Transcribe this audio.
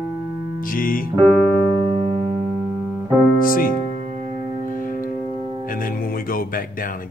G, C. And then when we go back down.